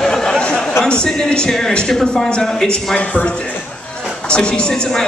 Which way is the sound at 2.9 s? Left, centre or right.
Left.